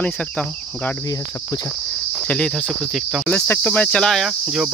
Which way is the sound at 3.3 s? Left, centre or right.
Left.